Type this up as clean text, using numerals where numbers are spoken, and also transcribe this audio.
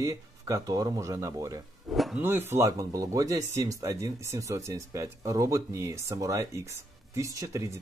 В котором уже наборе. Ну и флагман полугодия 71775, робот НИИ Самурай X, 1003.